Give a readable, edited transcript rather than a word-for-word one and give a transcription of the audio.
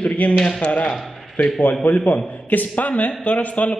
Λειτουργεί μια χαρά το υπόλοιπο. Λοιπόν, και πάμε τώρα στο άλλο.